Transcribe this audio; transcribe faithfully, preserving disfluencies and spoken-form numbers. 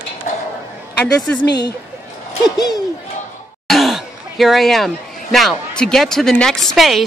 And this is me. Here I am. Now, to get to the next space,